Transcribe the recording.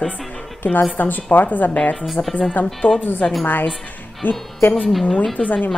Que nós estamos de portas abertas, nós apresentamos todos os animais e temos muitos animais.